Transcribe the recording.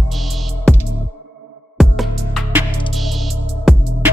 (no speech)